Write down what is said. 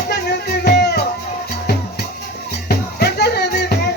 ನಿಂತಿಗೋ. ಗಂಡನೆ ನೀನು.